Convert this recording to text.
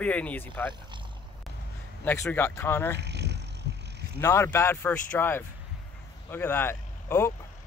Be an easy putt. Next we got Connor. Not a bad first drive. Look at that. Oh.